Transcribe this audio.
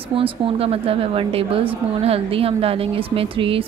Spoon का मतलब है 1 टेबल स्पून। हल्दी हम डालेंगे इसमें 3।